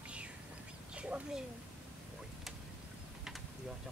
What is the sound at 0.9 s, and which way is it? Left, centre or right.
Bird, right.